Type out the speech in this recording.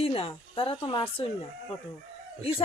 না, তারা তো মারছই না ফটো।